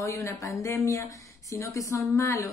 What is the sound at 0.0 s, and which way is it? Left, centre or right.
Speech, left.